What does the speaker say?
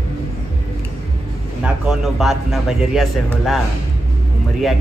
ना कोनो बात ना बजरिया से होला, उमरिया।